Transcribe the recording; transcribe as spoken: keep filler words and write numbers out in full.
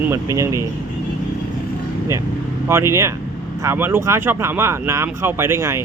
เหมือนเป็นอย่างดี เนี่ย พอทีเนี้ยถามว่าลูกค้าชอบถามว่าน้ำเข้าไปได้ไง